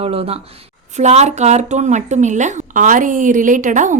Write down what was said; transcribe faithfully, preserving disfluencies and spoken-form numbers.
அவ்வளோதான். Flower cartoon மட்டும் இல்லை, ஆரி ரிலேட்டடாக.